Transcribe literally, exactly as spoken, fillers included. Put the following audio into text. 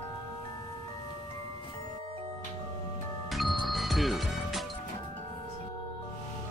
Two.